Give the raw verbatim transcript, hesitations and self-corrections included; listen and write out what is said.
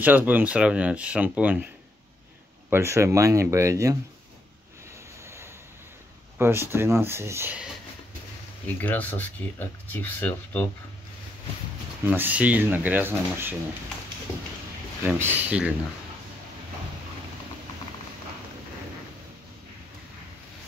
Сейчас будем сравнивать шампунь Большой Мани бэ один, пэ тринадцать и Грасовский Актив Self Top на сильно грязной машине. Прям сильно.